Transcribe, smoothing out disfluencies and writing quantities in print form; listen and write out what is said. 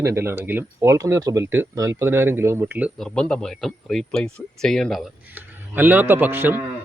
കോണ്ടിനെന്റലാണെങ്കിലും alternator belt 40,000 കിലോമീറ്ററിൽ നിർബന്ധമായിട്ടും replace ചെയ്യേണ്ടതാണ്. അല്ലാത്ത പക്ഷം